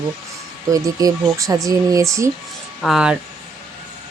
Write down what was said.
তো এদিকে ভোগ সাজিয়ে নিয়েছি। আর।